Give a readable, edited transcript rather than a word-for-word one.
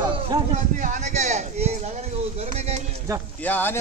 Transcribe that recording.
आने का है, ये लगाने का, वो घर में गए। या आने।